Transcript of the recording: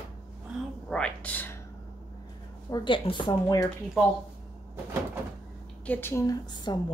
All right. We're getting somewhere, people. Getting somewhere.